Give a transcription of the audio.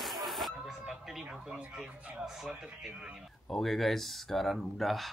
Oke guys, sekarang udah.